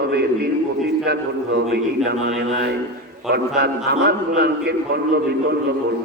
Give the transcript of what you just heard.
হবে, দিন প্রতিষ্ঠা করতে হবে, এইটা মানে নাই। অর্থাৎ আমার কোরআনকে খণ্ড বিখণ্ড করতে।